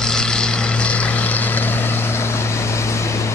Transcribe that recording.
(no speech)